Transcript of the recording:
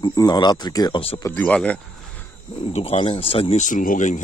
नवरात्र के अवसर पर दीवारें, दुकानें सजनी शुरू हो गई हैं।